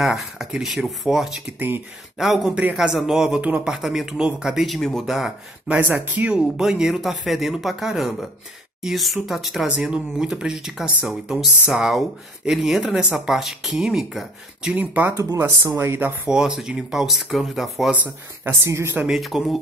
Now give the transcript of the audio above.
Aquele cheiro forte que tem. Ah, eu comprei a casa nova, eu tô no apartamento novo, acabei de me mudar, mas aqui o banheiro tá fedendo pra caramba. Isso tá te trazendo muita prejudicação. Então o sal, ele entra nessa parte química de limpar a tubulação aí da fossa, de limpar os canos da fossa, assim justamente como